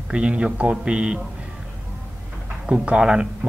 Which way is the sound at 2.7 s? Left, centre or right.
Centre.